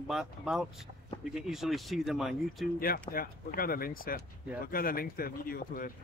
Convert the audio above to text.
Bouts, you can easily see them on YouTube. Yeah, we got the links. Yeah. We got the link the video to it.